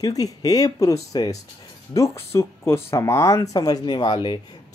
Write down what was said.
क्योंकि हे पुरुष श्रेष्ठ, दुख सुख को समान समझने वाले।